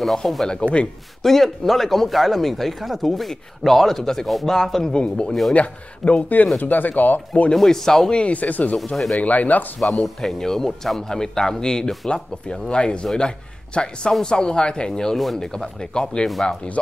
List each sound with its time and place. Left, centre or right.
0.0 s speech: centre
0.5 s speech: left
1.2 s speech: centre
4.9 s a man's voice: left
7.5 s speech: centre
8.1 s speech: left
8.4 s a man's voice: left
9.8 s speech: centre